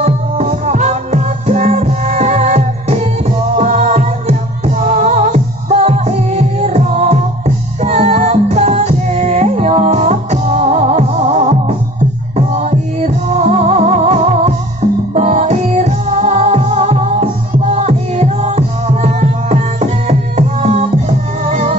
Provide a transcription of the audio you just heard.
Ana ceret tiba nyemplung mbok ira kembange apa? Mbok ira, mbok ira, mbok ira kembange apa?